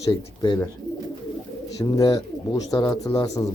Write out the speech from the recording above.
Çektik beyler. Şimdi bu kuşları hatırlarsınız.